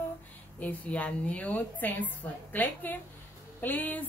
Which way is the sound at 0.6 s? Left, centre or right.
Centre.